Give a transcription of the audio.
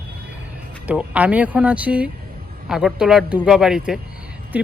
তো আমি এখন আছি আগরতলার দুর্গাবাড়িতে।